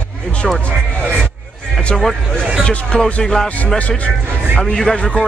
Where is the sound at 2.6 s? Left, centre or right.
Centre.